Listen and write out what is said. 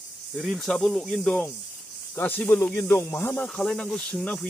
रिल्सआबो login दं, गासैबो login दं। मा मा खालायनांगौ सोंना फै।